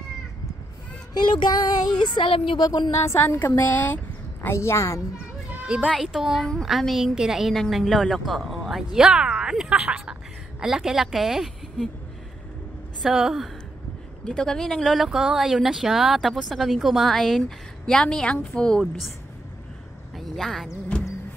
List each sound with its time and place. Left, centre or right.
1.1 s child singing: left
2.1 s a woman's voice: left
2.6 s a woman's voice: left
3.1 s a woman's voice: left
5.5 s children playing: centre
5.9 s speech: centre
6.4 s a woman's voice: centre
13.0 s speech: centre
14.2 s speech: centre
20.2 s a sound: centre